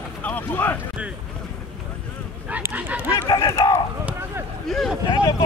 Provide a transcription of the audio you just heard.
Wikaneza.